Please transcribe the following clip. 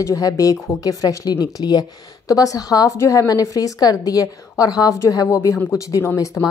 जो है बेक होके फ्रेशली निकली है। तो बस हाफ़ जो है मैंने फ्रीज़ कर दी है और हाफ़ जो है वो भी हम कुछ दिनों में इस्तेमाल।